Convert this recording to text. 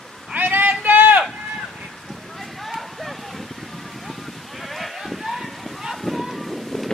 Beide Hände!